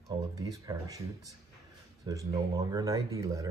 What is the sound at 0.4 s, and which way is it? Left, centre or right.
Speech, centre.